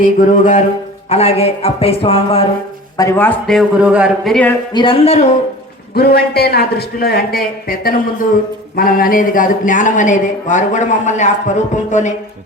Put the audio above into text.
గురువు గారు, అలాగే అప్పయ్య స్వామి వారు, మరి వాసుదేవ్ గురువు గారు, వీరందరూ గురువు అంటే నా దృష్టిలో అంటే పెద్దల ముందు మనం అనేది కాదు, జ్ఞానం అనేది. వారు కూడా మమ్మల్ని ఆ స్వరూపంతోనే.